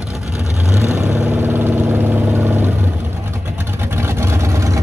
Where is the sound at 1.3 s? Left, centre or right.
Right.